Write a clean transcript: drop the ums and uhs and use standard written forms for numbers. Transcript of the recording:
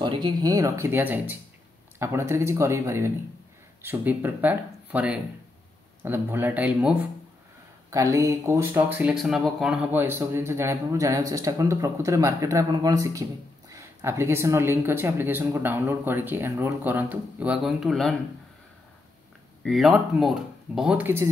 କରିକି ହିଁ ରଖିଦିଆଯାଇଛି। ଆପଣ ଏଥିରେ କିଛି କରି ପାରିବେନି। So be prepared for a volatile move. କାଲି କେଉଁ ଷ୍ଟକ୍ ସିଲେକ୍ସନ୍ ହେବ, କ'ଣ ହେବ, ଏସବୁ ଜିନିଷ ଜାଣିବା ପୂର୍ବରୁ ଜାଣିବାକୁ ଚେଷ୍ଟା କରନ୍ତୁ ପ୍ରକୃତରେ ମାର୍କେଟରେ ଆପଣ କ'ଣ ଶିଖିବେ। ଆପ୍ଲିକେସନର ଲିଙ୍କ୍ ଅଛି, ଆପ୍ଲିକେସନକୁ ଡାଉନଲୋଡ଼ କରିକି ଏନରୋଲ୍ କରନ୍ତୁ। You are going to learn lot more, ବହୁତ କିଛି।